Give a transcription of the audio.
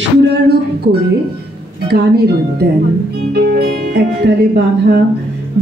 সুরারোপ করে গানে রূপ দেন। একতালে বাঁধা।